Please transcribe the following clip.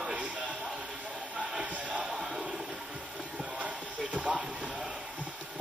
Coba.